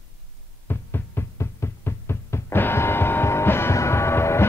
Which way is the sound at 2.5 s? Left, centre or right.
Left.